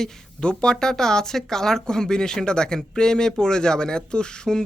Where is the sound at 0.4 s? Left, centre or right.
Left.